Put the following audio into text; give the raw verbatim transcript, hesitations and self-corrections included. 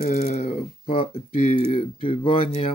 Пивания.